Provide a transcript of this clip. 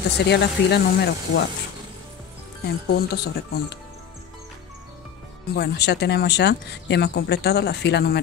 Esta sería la fila número 4, en punto sobre punto. Bueno, ya tenemos hemos completado la fila número